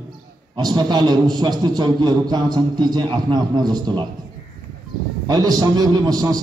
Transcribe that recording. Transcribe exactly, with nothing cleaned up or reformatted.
अस्पतालहरू, स्वास्थ्य चौकीहरू कहाँ छन् ती चाहिँ आफ्ना आफ्ना जस्तो लाग्थ्यो। अहिले संयोगले म।